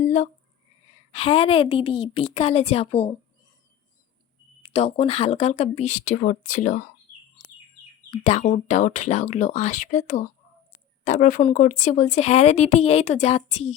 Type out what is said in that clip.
বলল, হ্যাঁ রে দিদি বিকালে যাব। তখন হালকা হালকা বৃষ্টি পড়ছিল, ডাউট ডাউট লাগলো, আসবে তো। তারপর ফোন করছি, বলছে হ্যাঁ রে দিদি এই তো যাচ্ছি।